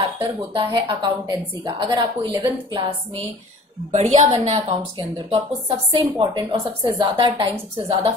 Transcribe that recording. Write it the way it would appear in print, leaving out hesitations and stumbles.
Chapter होता है accountancy का। अगर आपको 11th class में बढ़िया बनना है अकाउंट्स के अंदर तो आपको सबसे इंपॉर्टेंट और सबसे ज्यादा टाइम, सबसे ज्यादा